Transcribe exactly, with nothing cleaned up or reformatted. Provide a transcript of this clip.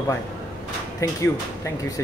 Bye. Thank you, thank you.